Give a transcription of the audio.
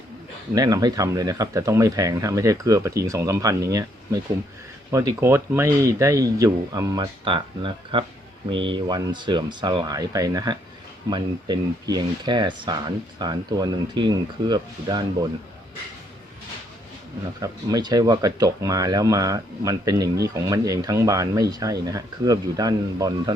แนะนำให้ทำเลยนะครับ แต่ต้องไม่แพงนะไม่ใช่เคลือบไปทิ้ง2-3 พันอย่างเงี้ยไม่คุ้ม Multicote ไม่ได้อยู่อมตะนะครับ มีวันเสื่อมสลายไปนะฮะ มันเป็นเพียงแค่สารตัวหนึ่งที่เคลือบอยู่ด้านบน นะครับ ไม่ใช่ว่ากระจกมาแล้วมามันเป็นอย่างนี้ของมันเองทั้งบานไม่ใช่นะฮะเคลือบอยู่ด้านบนเท่า